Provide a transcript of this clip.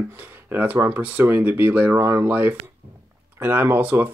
And that's where I'm pursuing to be later on in life. And I'm also a